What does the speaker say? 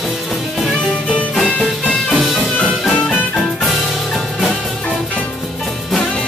(no speech)